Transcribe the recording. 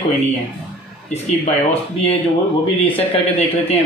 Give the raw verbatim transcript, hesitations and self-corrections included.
कोई नहीं है। इसकी बायोस भी है जो वो भी रीसेट करके देख लेते हैं।